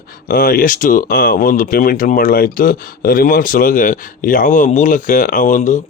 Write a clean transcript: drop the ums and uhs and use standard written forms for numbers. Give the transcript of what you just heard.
ಎಷ್ಟು ಆ ಒಂದು ಪೇಮೆಂಟನ್ನು ಮಾಡಲಾಯಿತು, ರಿಮಾರ್ಕ್ಸ್ ಒಳಗೆ ಯಾವ ಮೂಲಕ ಆ ಒಂದು.